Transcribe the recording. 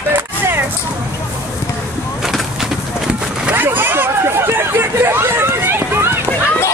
There. Let's go, let's go, let's go.